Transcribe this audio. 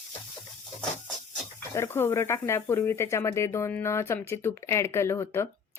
तर खोबरं टाकण्यापूर्वी त्याच्यामध्ये 2 चमचे तूप ॲड केलं होतं.